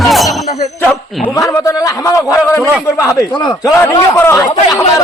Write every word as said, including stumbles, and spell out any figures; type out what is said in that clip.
চুপ, তোমার মতন এলা আমাকে ঘরে ঘরে মিটিং করবা হবে। চলো। চলো, ডিঙ্গে পড়ো। আমার।